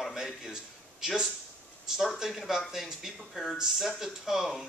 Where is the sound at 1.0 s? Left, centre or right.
Centre.